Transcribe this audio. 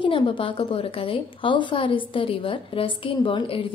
நம்ம பார்க்க போற கதை How Far Is the River, Ruskin Bond எழுதி.